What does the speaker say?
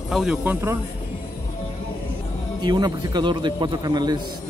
Audio control y un amplificador de 4 canales.